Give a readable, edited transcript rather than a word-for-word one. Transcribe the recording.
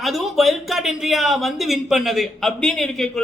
அதுவும் wild card என்ட்ரியா வந்து win பண்ணது அப்படின்னு இருக்கக்குள்ள.